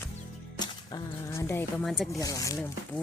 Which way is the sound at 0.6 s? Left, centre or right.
Centre.